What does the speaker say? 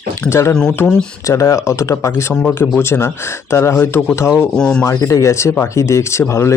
যারা নতুন, যারা অতটা পাখি সম্পর্কে বোঝে না, তারা হয়তো কোথাও মার্কেটে গেছে, পাখি দেখছে, ভালো।